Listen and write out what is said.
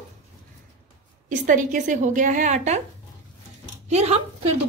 इस तरीके से हो गया है आटा। फिर हम